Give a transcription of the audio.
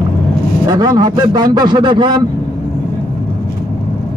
এখন হাতের ডান পাশে দেখেন।